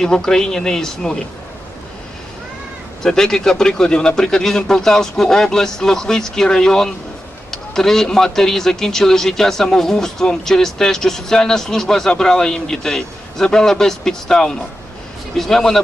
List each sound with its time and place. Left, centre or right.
0.0 s speech: centre
3.0 s a man's voice: centre